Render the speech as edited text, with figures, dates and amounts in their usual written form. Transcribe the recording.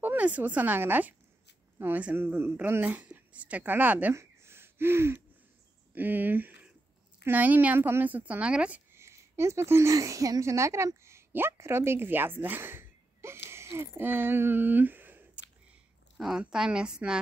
Pomysłu, co nagrać. No, jestem brudny z czekolady. No i nie miałam pomysłu, co nagrać, więc postanowiłem, że nagram, jak robię gwiazdę. O, tam jest